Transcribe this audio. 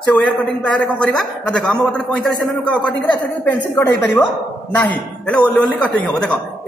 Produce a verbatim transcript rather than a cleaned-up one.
ସେ wear cutting ପ୍ଲାୟାରରେ କ'ଣ କରିବା ନା ଦେଖ, ଆମ ବର୍ତ୍ତମାନ ପଇଁଚାଳିଶ ଏମ୍ଏମ୍ କଟିଂ କରିବା, ଏଥିରେ କିନ୍ତୁ ପେନସିଲ କଟ୍ ହେଇପାରିବ ନାହିଁ, ହେଲେ ଓନ୍ଲି ଓନ୍ଲି କଟିଂ ହବ। ଦେଖ।